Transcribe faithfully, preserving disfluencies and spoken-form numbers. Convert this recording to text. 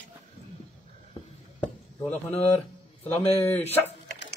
Roll of honour, Salameh शफ।